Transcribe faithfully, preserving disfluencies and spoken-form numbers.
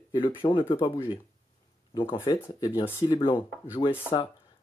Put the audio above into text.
Et le pion ne peut pas bouger. Donc en fait, eh bien, si les blancs jouaient ça.